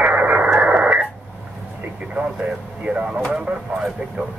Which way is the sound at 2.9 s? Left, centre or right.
Right.